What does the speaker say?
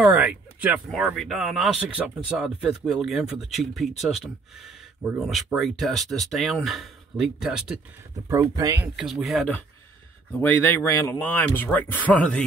All right, Jeff Marvie Diagnostics up inside the fifth wheel again for the cheap heat system. We're going to spray test this down, leak test it, the propane, because we had to, the way they ran the line was right in front of the